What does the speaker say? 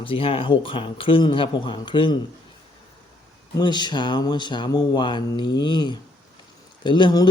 4 5 6 หางครึ่งนะครับ6หางครึ่ง เมื่อเช้าเมื่อวานนี้ แต่เรื่องของ